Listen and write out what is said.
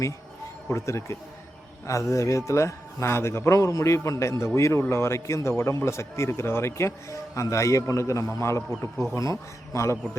கொடுத்துருக்கு. அது விதத்தில் நான் அதுக்கப்புறம் ஒரு முடிவு பண்ணிட்டேன். இந்த உயிர் உள்ள வரைக்கும், இந்த உடம்புல சக்தி இருக்கிற வரைக்கும் அந்த ஐயப்பனுக்கு நம்ம மாலை போட்டு போகணும். மாலை போட்டு.